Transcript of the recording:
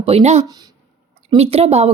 పోయినా మిత్రభావ.